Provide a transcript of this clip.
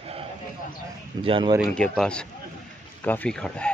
जानवर इनके पास काफ़ी खड़ा है।